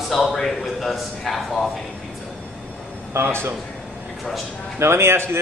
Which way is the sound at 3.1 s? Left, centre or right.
Right.